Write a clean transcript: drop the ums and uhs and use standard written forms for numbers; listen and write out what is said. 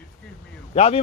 Já vím.